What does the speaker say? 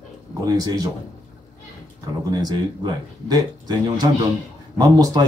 5年生以上か6年生ぐらいで全日本チャンピオンマンモス大